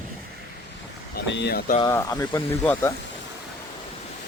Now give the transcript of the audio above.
आणि आता आम्ही पण निघू आता.